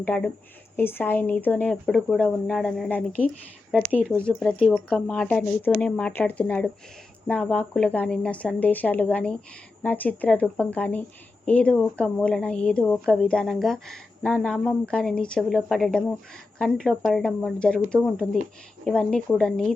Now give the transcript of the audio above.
ఉంటాడు. ఈ సాయి నీతోనే ఎప్పుడు కూడా ఉన్నాడనడానికి ప్రతిరోజు ప్రతి ఒక్క మాట నీతోనే మాట్లాడుతున్నాడు. నా వాక్కులు కానీ, నా సందేశాలు కానీ, నా చిత్రరూపం కానీ ఏదో ఒక మూలన ఏదో ఒక విధానంగా నా నామం కానీ నీ చెవిలో పడడము, కంట్లో పడడం జరుగుతూ ఉంటుంది. ఇవన్నీ కూడా నీ.